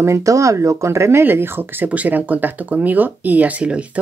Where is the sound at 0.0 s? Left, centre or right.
Right.